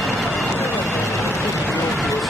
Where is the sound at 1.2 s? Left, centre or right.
Left.